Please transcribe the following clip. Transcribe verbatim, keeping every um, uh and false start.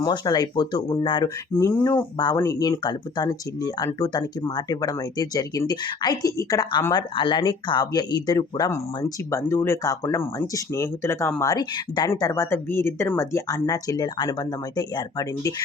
Emotional అయిపోతూ ఉన్నారు. నిన్ను బావని నేను కలుపుతాను చెల్లి అంటూ తనకి మాట ఇవ్వడం అయితే జరిగింది. అయితే ఇక్కడ అమర్ అలానే కావ్య ఇద్దరు కూడా మంచి బంధువులే కాకుండా మంచి స్నేహితులుగా మారి దాని తర్వాత వీరిద్దరి మధ్య అన్న చెల్లెల అనుబంధం అయితే ఏర్పడింది.